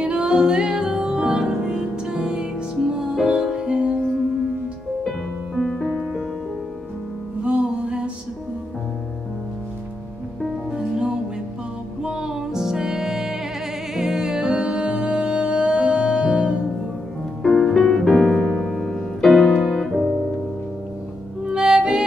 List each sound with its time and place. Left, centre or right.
0.0 s music: right
5.6 s music: centre
7.4 s music: right
12.0 s music: centre
17.4 s music: centre
19.7 s piano: centre
21.5 s music: centre